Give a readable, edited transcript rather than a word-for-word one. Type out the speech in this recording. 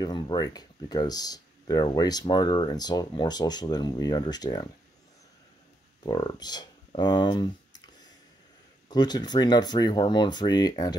Give them a break because they are way smarter and more social than we understand. Blurbs. Gluten-free, nut-free, hormone-free,